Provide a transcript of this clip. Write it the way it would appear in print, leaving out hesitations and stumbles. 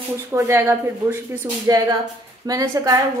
खुश्क हो जाएगा, फिर बुरश भी सूख जाएगा। मैंने इसे कहा है।